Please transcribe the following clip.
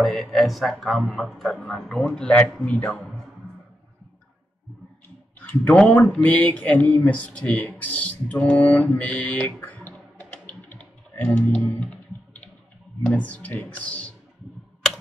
ऐसा काम मत करना। Don't let me down. Don't make any mistakes. Don't make any mistakes.